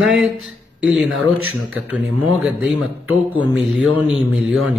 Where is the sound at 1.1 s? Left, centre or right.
Right.